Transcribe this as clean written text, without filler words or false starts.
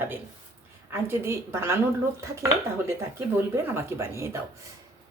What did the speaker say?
আর যদি বানানোর লোক থাকে তাহলে তাকে বলবেন আমাকে বানিয়ে দাও।